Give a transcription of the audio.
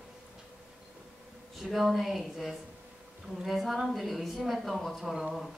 주변에 이제 동네 사람들이 의심했던 것처럼.